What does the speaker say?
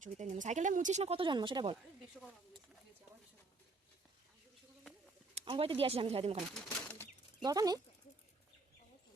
ছবিতে নেবো। সাইকেলটা মুছিস না কত জন্ম সেটা বল। আমার বাড়িতে দিয়ে আসিস, আমি ধুয়ে দিই ওখানে, দরকার নেই।